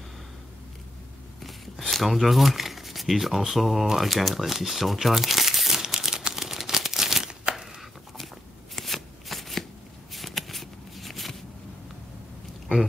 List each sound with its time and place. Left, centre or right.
1.4 s a sound: centre
2.0 s speech: centre
5.9 s crumpling: right
7.5 s crushing: right
8.7 s shuffling cards: centre